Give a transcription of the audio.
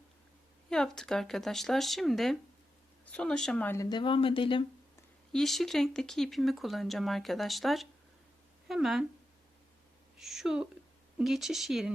Yaptık arkadaşlar. Şimdi son aşamayla devam edelim. Yeşil renkteki ipimi kullanacağım arkadaşlar. Hemen şu geçiş yerine.